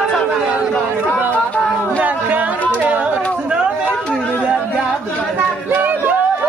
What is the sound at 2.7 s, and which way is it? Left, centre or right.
Chatter, right.